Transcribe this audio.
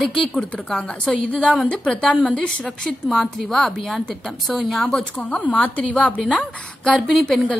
அறிக்கை கொடுத்துருக்காங்க. ஸோ இதுதான் வந்து பிரதான் மந்திரி சுரக்ஷித் மாத்ரித்வ அபியான் திட்டம். ஸோ ஞாபகம் வச்சுக்கோங்க, மாத்ரிவா அப்படின்னா கர்ப்பிணி பெண்கள்.